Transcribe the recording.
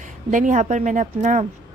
Then यहाँ पर मैंने अपना